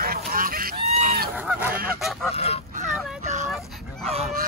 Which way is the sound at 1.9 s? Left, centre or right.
Centre.